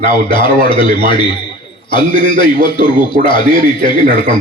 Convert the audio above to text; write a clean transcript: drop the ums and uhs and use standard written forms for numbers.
ನಾವು ಧಾರವಾಡದಲ್ಲಿ ಮಾಡಿ ಅಂದಿನಿಂದ ಇವತ್ತವರೆಗೂ ಕೂಡ ಅದೇ ರೀತಿಯಾಗಿ ನಡ್ಕೊಂಡು.